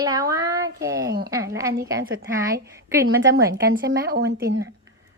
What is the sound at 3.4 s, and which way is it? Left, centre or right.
Speech, right.